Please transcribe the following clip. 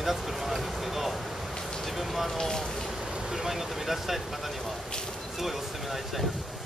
目立つ車なんですけど、自分も車に乗って目立ちたいって方にはすごいおすすめな一台になってます。